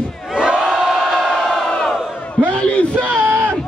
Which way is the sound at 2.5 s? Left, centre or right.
Left.